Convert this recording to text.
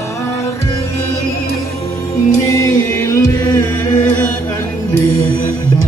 นี่เลือดอันเดือด